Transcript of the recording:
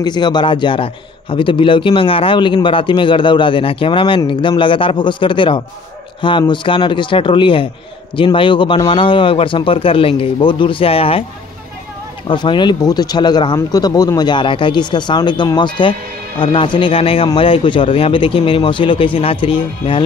किसी का बारात जा रहा है। अभी तो बिलौकी मंगा रहा है, लेकिन बाराती में गर्दा उड़ा देना है। कैमरामैन एकदम लगातार फोकस करते रहो। हाँ, मुस्कान ऑर्केस्ट्रा ट्रॉली है, जिन भाइयों को बनवाना हो एक बार संपर्क कर लेंगे, बहुत दूर से आया है। और फाइनली बहुत अच्छा लग रहा है हमको, तो बहुत मज़ा आ रहा है, क्योंकि इसका साउंड एकदम मस्त है और नाचने गाने का मज़ा ही कुछ और है। यहाँ पे देखिए मेरी मौसी लोग कैसे नाच रही है।